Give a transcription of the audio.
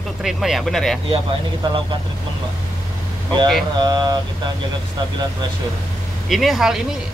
Untuk treatment ya, benar ya? Iya Pak, ini kita lakukan treatment Pak. Biar kita jaga kestabilan pressure. Ini hal ini.